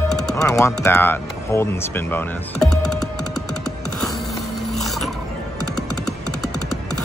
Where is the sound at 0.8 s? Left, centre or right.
Centre.